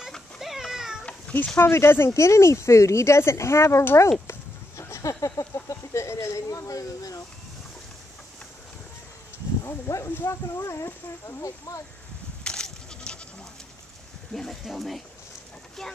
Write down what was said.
He probably doesn't get any food. He doesn't have a rope. They need one in the middle. Oh, the white one's walking away. Okay. Okay, come on. Come on. Give it to me.